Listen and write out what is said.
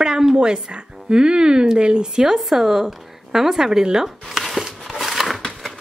Frambuesa. Delicioso. Vamos a abrirlo.